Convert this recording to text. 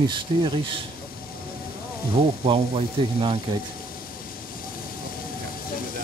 Ministeries, die hoogbouw waar je tegenaan kijkt.